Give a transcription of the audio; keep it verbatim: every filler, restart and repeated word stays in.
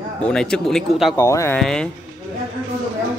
Bộ này trước bộ nick cũ tao có này.